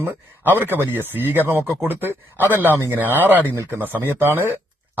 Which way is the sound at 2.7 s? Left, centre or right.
Right.